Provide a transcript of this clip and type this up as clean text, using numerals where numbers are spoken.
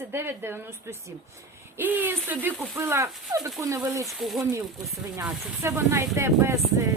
9,97. І собі купила, ну, таку невеличку гомілку свинячу. Це вона йде без